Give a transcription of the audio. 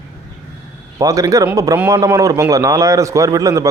பார்க்குறீங்க, ரொம்ப பிரம்மாண்டமான ஒரு பங்களா. 4000 ஸ்கொயர் ஃபீட்டில் இந்த.